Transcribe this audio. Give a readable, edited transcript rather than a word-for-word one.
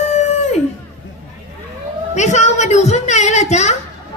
ย ไม่เข้ามาดูข้างในเหรอจ๊ะ